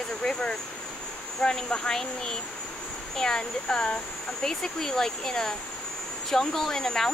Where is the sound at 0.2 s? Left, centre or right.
Centre.